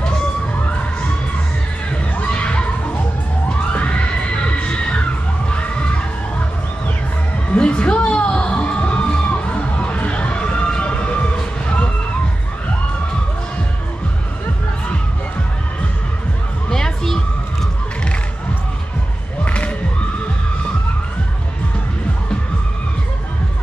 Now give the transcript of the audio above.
Let's go! Merci.